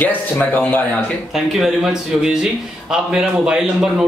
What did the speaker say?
Guest मैं कहूंगा यहाँ के। Thank you very much Yogesh ji. आप मेरा mobile number note